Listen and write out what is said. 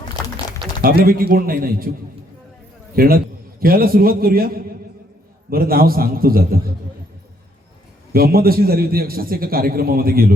आपल्यापैकी कोण नाही ना इच्छुक? खेळायला सुरुवात करूया. बरं, नाव सांगतो जाता. गंमत अशी झाली होती, अशाच एका कार्यक्रमामध्ये गेलो.